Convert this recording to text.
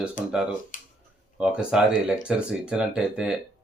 చేసుకుంటారు. ఒకసారి లెక్చర్స్ ఇచ్చినట్టయితే.